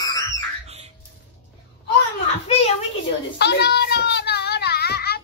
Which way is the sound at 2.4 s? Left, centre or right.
Left.